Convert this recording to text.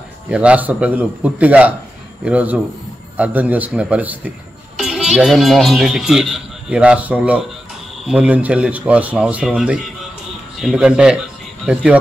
ఈ రాష్ట్ర ప్రజలు పూర్తిగా ఈరోజు అర్థం చేసుకునే పరిస్థితి. జగన్మోహన్ రెడ్డికి ఈ రాష్ట్రంలో మూల్యం చెల్లించుకోవాల్సిన అవసరం ఉంది. ఎందుకంటే ప్రతి